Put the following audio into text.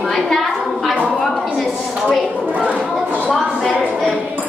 My path, I walk in a straight line. It's a lot better than.